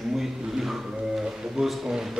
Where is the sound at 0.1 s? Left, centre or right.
Centre.